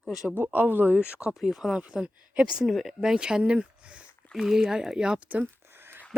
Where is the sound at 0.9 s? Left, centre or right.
Right.